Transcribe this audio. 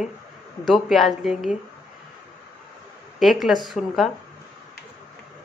2 प्याज लेंगे, 1 लहसुन का।